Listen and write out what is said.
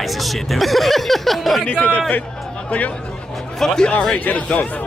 Shit, dude. Oh my God. Fuck the R8, get a dog.